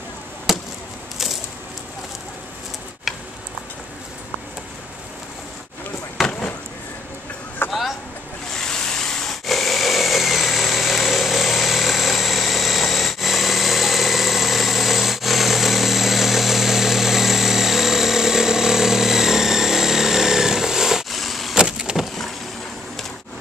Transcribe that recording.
Huh?